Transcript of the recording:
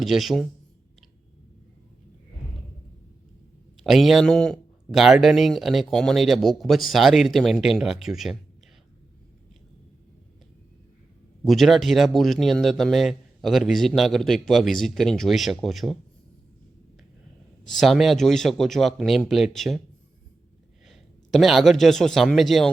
જશું. અહીંયાનું ગાર્ડનિંગ અને common area બહુ ખૂબ જ સારી રીતે મેન્ટેન રાખ્યું છે. ગુજરાત હીરા બુર્જની અંદર તમે અગર વિઝિટ ના કરો તો એકવાર વિઝિટ કરીને જોઈ શકો છો. સામે આ જોઈ શકો છો, આ નેમ પ્લેટ છે. તમે આગળ જશો, સામે જે.